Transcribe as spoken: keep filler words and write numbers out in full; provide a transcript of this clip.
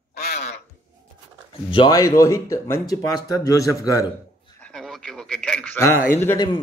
ఆ, జాయ్ రోహిత్ మంచి pastor Joseph గారు. Okay okay thanks sir. ఆ, ఎందుకంటే.